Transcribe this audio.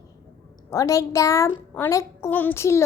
অনেক দাম অনেক কম ছিল।